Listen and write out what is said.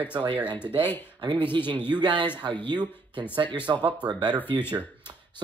Pixel here, and today I'm going to be teaching you guys how you can set yourself up for a better future. So